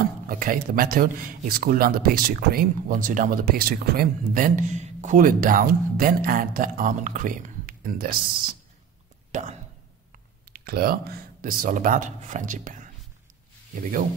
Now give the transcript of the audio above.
Okay, the method is cool down the pastry cream. Once you're done with the pastry cream, then cool it down, then add the almond cream in this. Done. Clear? This is all about Frangipane. Here we go.